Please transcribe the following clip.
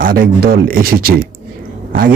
আরেক দল এসেছে। আগে।